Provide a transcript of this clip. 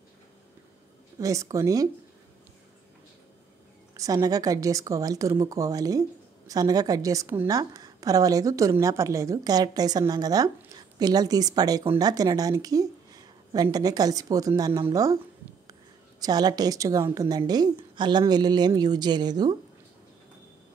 వేసుకొని సన్నగా కట్ చేసుకోవాలి, తురుముకోవాలి. సన్నగా కట్ చేసుకున్నా పర్వాలేదు, తురిమినా పర్లేదు. క్యారెట్ రైస్ అన్నాం కదా, పిల్లలు తీసి పడేయకుండా తినడానికి వెంటనే కలిసిపోతుంది అన్నంలో, చాలా టేస్ట్గా ఉంటుందండి. అల్లం వెల్లుల్లి ఏం యూజ్ చేయలేదు.